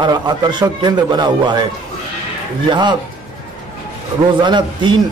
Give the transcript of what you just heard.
आकर्षक केंद्र बना हुआ है। यहाँ रोज़ाना 3